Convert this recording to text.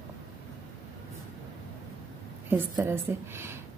इस तरह से।